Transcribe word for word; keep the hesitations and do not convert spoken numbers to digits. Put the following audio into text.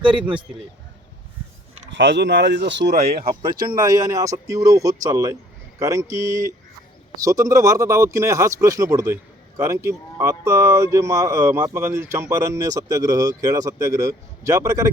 करीत नसतील. हा जो नाराजीचा सूर आहे हा प्रचंड आहे आणि असा तीव्र होत चालला आहे, कारण की स्वतंत्र भारतात आहोत की नाही हाच प्रश्न पडतोय. कारण की आता जे मा महात्मा गांधीचे चंपारण्य सत्याग्रह, खेडा सत्याग्रह ज्या प्रकारे.